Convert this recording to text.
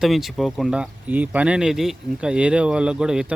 అస్తమించిపోకుండా ఈ పని అనేది ఇంకా ఏరే వాళ్ళకు కూడా ఇతర.